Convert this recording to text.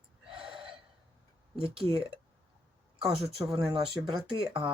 Які кажуть, що вони наші брати, а